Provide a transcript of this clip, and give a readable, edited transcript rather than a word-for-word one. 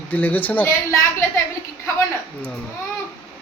লেগেছে না? লাগলে তাই বলে কি খাবো না? না না।